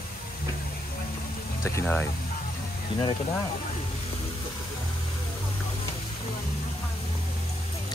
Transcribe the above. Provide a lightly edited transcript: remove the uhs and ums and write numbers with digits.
จะกินอะไร กินอะไรก็ได้